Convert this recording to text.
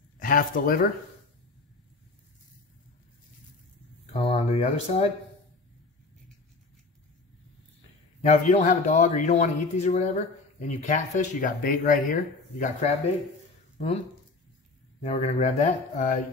Half the liver. Come on to the other side. Now, if you don't have a dog or you don't want to eat these or whatever, and you catfish, you got bait right here. You got crab bait. Boom. Now we're going to grab that.